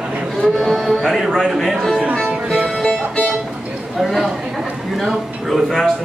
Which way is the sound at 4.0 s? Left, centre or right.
Centre.